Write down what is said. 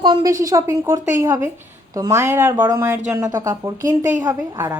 কম বেশি শপিং করতেই হবে। তো মায়ের আর বড় মায়ের জন্য তো কাপড় কিনতেই হবে। আর